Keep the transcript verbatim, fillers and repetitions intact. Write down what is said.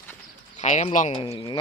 ไถน้ำร่อง